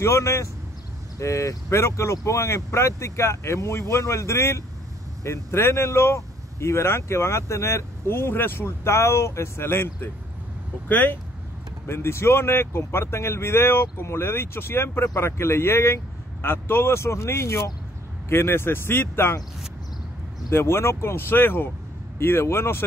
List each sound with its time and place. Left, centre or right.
0.0 s speech: left
10.9 s speech: left
11.9 s speech: left
20.4 s speech: left